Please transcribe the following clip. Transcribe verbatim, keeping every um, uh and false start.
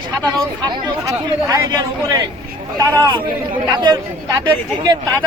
সাধারণ ছাত্র ছাত্রী ভাইদের উপরে তারা তাদের তাদের বুকে তাজা।